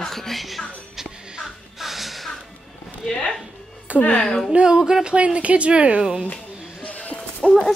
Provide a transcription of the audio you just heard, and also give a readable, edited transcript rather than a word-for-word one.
Yeah? Come on. No, we're going to play in the kids' room. Let us.